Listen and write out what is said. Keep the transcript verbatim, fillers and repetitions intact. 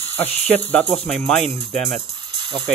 Ah, shit, that was my mind, damn it. Okay.